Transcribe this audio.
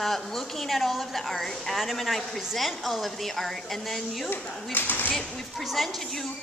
Looking at all of the art, Adam and I present all of the art, and then we've presented you.